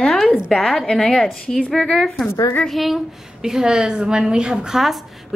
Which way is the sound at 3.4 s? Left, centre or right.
Centre.